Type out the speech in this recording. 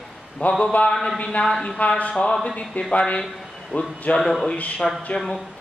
ভগবান বিনা ইহা সব দিতে পারে। উজ্জ্বল ঐশ্বর্য মুক্তি।